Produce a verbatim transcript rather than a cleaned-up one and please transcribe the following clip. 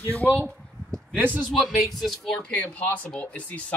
Gear wheel. This is what makes this floor pan possible, is these